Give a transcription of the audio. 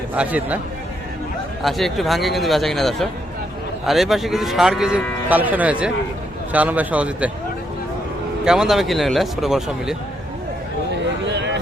80 না? 80 একটু ভাঙে কিন্তু বেচা কিনা দর্শক। আর এই পাশে কিছু ষাড় কিছু কালেকশন হয়েছে শাহ আলম ভাই সহযোগিতায়। কেমন দামে কিনলেন এগুলো ছোটো বড় সব মিলিয়ে?